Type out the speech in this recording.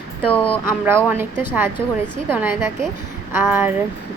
তো আমরাও অনেকটা সাহায্য করেছি তনয়দাকে। আর।